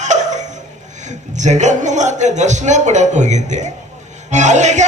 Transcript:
ಜಗನ್ಮಾತೆ ದರ್ಶನ ಪಡೆಯಕ್ಕೆ ಹೋಗಿದ್ದೆ. ಅಲ್ಲಿಗೆ.